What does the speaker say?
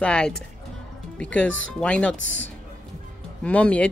Side, because why not? Mommy.